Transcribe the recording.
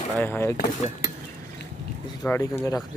हाय हाय, कैसे इस गाड़ी के अंदर रख।